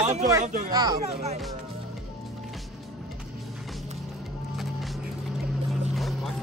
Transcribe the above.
I'm joking. Oh.